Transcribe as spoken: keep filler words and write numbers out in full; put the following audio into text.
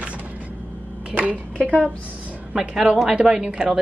K, K-cups, my kettle. I had to buy a new kettle.